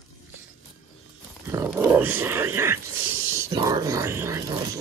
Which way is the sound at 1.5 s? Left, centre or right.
Centre.